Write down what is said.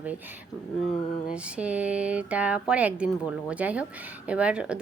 সেটা পরে একদিন বলবো। যাই হোক, এবার।